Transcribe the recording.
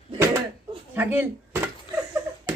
Shakil.